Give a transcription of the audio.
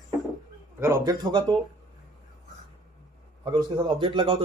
अगर ऑब्जेक्ट होगा तो, अगर उसके साथ ऑब्जेक्ट लगाओ तो।